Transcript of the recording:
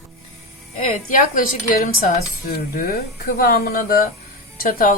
Evet, yaklaşık yarım saat sürdü. Kıvamına da çatal.